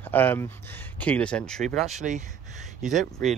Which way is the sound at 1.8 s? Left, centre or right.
Right.